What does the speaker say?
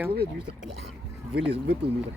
Лови, дивись, так виліз, виплюнув так.